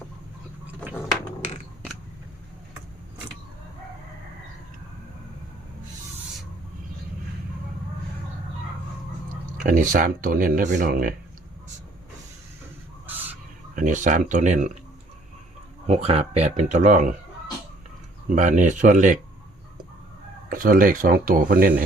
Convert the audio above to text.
อันนี้สามตัวเน้นนะพี่น้องเนี่ย อันนี้สามตัวเน้น 658 เป็นตัวรอง บาดนี้ส่วนเลขสองตัวเพิ่นเน้นให้